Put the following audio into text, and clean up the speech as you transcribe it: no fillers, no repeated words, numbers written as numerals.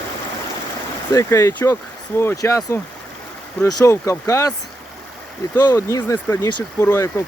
Цей каячок свого часу пройшов Кавказ, і то одні з найскладніших порогів.